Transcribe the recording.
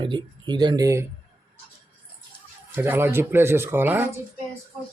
ఇదండి. అది అలా జిప్పులు వేసేసుకోవాలా? జిప్ వేసుకోవచ్చు.